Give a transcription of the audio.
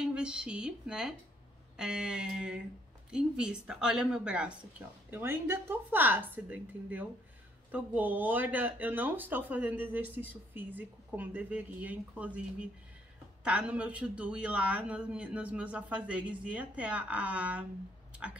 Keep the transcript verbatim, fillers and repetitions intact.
Investir, né? É, em vista. Olha meu braço aqui, ó. Eu ainda tô flácida, entendeu? Tô gorda, eu não estou fazendo exercício físico como deveria, inclusive tá no meu to-do ir lá nos, nos meus afazeres, ir até a, a, a